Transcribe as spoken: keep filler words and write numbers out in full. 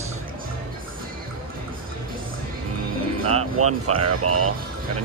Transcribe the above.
Mm, not one fireball. Gonna